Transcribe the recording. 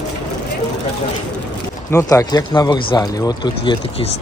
Ну так, як на вокзалі. От тут є такий.